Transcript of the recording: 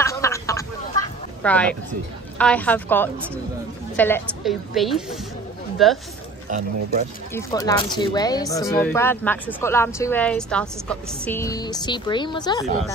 Right, I have got fillet au beef, boeuf. And more bread. You've got lamb two ways, some more bread. Max has got lamb two ways. Darcy has got the sea bream, was it?